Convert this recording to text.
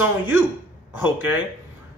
On you, okay?